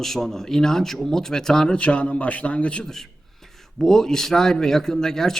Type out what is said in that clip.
Sonu, inanç, umut ve Tanrı çağının başlangıcıdır. Bu İsrail ve yakında gerçekten